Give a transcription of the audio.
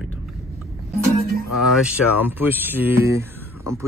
Așa, am pus și